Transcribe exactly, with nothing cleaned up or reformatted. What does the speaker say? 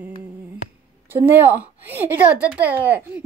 좋네요. 일단 어쨌든.